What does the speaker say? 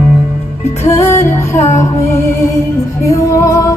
You couldn't have me if you want.